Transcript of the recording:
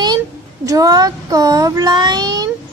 Draw a curved line.